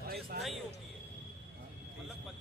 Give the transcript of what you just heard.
25 नहीं होती है, मतलब।